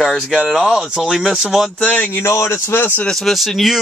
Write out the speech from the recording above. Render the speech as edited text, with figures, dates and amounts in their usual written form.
Car's got it all. It's only missing one thing. You know what it's missing? It's missing you.